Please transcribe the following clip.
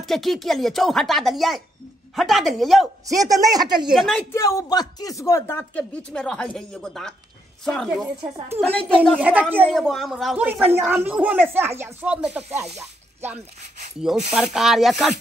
के की केलिए? चौ हटा देलियै, हटा देलियै यौ। से तऽ नहि हटलियै। जेनाहिते ओ 32 गो दांत के बीच में रहै है एगो दांत सर तूरी बहिनी है एगो आम रह तूरी बहिनी आम उहो में से हैया, सब में तऽ से हैया। यौ सरकार एकर।